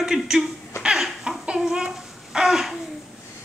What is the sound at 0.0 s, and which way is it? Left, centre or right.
Speech, centre.